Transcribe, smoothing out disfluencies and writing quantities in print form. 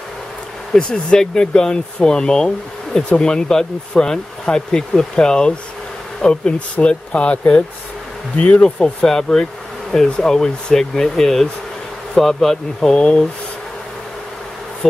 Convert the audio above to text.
This is Zegna Gone Formal. It's a one-button front, high peak lapels, open slit pockets, beautiful fabric, as always Zegna is, fob buttonholes, full.